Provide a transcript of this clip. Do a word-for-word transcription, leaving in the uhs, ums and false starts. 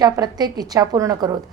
प्रत्येक इच्छा पूर्ण करोत.